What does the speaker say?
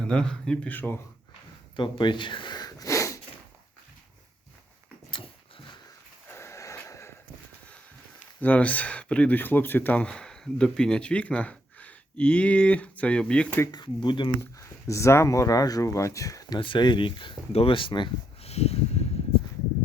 Да? І пішов топить. Зараз прийдуть хлопці там, допінять вікна, і цей об'єктик будемо заморажувати на цей рік до весни.